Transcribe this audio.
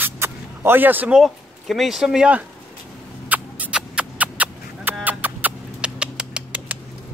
Oh, here's some more. Give me some here.